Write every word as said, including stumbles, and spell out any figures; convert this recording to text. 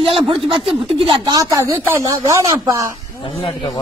எல்லாம் புடிச்சு பச்சு புத்திக்கிறா காக்கா வீக்கா இல்ல வேணாம்ப்பா. தமிழ்நாட்டுக்கு.